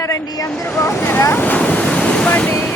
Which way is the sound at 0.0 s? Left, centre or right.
Left.